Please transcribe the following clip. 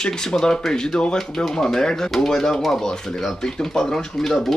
Chega em cima da hora perdida, ou vai comer alguma merda, ou vai dar alguma bosta, tá ligado? Tem que ter um padrão de comida boa.